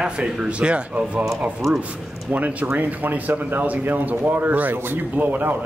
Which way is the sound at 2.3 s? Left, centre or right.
Right.